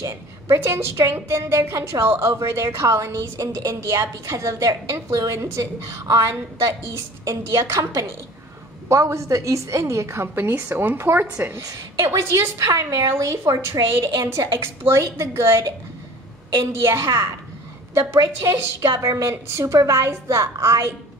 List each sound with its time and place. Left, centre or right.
0.0 s a sound: right
0.7 s a woman's voice: right
5.3 s a woman's voice: right
11.2 s a woman's voice: right
12.5 s a woman's voice: right
14.0 s a woman's voice: right
16.8 s a woman's voice: right
19.8 s a woman's voice: right